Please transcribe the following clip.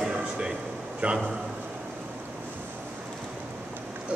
New York State. John?